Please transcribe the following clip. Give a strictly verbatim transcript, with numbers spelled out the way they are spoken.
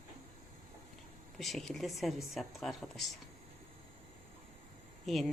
Bu şekilde servis yaptık arkadaşlar. Yiyenler.